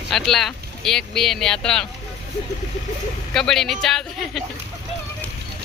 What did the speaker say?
આટલા એક, બે ને આ ત્રણ, કબડ્ડીની ચાર.